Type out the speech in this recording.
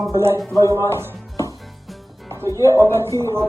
Блять, твою мать. То є отакий от.